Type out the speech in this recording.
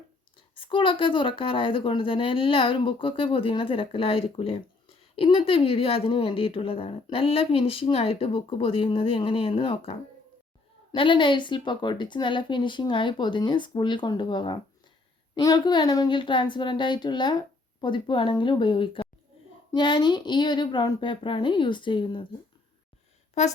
സ്കൂളൊക്കെ തുറക്കാറായത് കൊണ്ട് തന്നെ എല്ലാവരും ബുക്കൊക്കെ പൊതിയണ തിരക്കിലായിരിക്കൂലേ? ഇന്നത്തെ വീഡിയോ അതിന് വേണ്ടിയിട്ടുള്ളതാണ്. നല്ല ഫിനിഷിംഗ് ആയിട്ട് ബുക്ക് പൊതിയുന്നത് എങ്ങനെയെന്ന് നോക്കാം. നല്ല നെയിൽ സ്ലിപ്പൊക്കെ ഒട്ടിച്ച് നല്ല ഫിനിഷിംഗ് ആയി പൊതിഞ്ഞ് സ്കൂളിൽ കൊണ്ടുപോകാം. നിങ്ങൾക്ക് വേണമെങ്കിൽ ട്രാൻസ്പെറന്റ് ആയിട്ടുള്ള പൊതിപ്പ് വേണമെങ്കിലും ഉപയോഗിക്കാം. ഞാൻ ഈ ഒരു ബ്രൗൺ പേപ്പറാണ് യൂസ് ചെയ്യുന്നത്. ഫസ്റ്റ്.